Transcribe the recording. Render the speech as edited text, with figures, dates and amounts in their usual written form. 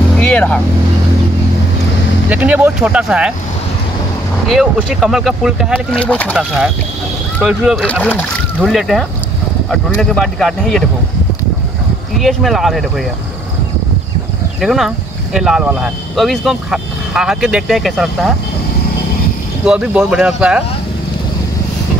ये रहा, लेकिन ये बहुत छोटा सा है। ये उसी कमल का फूल का है, लेकिन ये बहुत छोटा सा है। तो इसको अभी हम धुल लेते हैं और धुलने के बाद दिखाते हैं। ये देखो, ये इसमें लाल है, देखो ये देखो ना, ये लाल वाला है। तो अभी इसको हम खा के देखते हैं कैसा लगता है। तो अभी बहुत बढ़िया लगता है।